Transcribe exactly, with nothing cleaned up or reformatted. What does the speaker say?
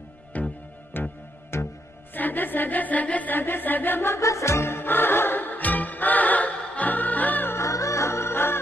సగ సగ సగ సగ సగ మప స. ఆ ఆ.